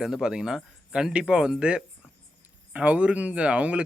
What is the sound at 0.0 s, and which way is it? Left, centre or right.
Speech, centre.